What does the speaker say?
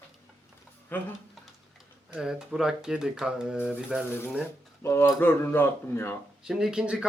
Evet, Burak yedi biberlerini. Vallahi dördünü de attım ya. Şimdi ikinci.